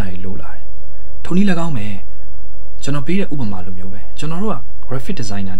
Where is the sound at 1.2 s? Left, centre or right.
Right.